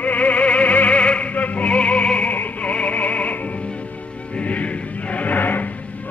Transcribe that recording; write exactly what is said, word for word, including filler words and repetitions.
Cosa?